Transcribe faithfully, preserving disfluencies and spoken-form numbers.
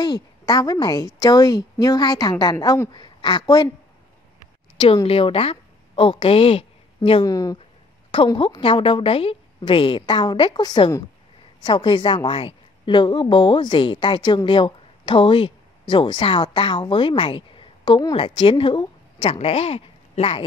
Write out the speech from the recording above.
Tao với mày chơi như hai thằng đàn ông, à quên. Trương Liêu đáp, ok, nhưng không húc nhau đâu đấy, vì tao đếch có sừng. Sau khi ra ngoài, Lữ Bố dỉ tai Trương Liêu, thôi, dù sao tao với mày cũng là chiến hữu, chẳng lẽ lại.